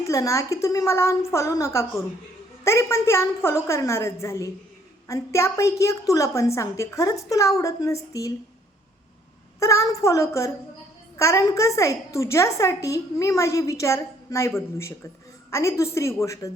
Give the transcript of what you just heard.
ना की तुम्ही मला अनफॉलो नका करू, तरी पण ती अनफॉलो करणारच झाली. आणि त्यापैकी एक तुला पण सांगते, खरंच तुला आवडत नसतील तर अनफॉलो कर, कारण कसं आहे, तुझ्यासाठी मी माझे विचार नाही बदलू शकत. आणि दुसरी गोष्ट.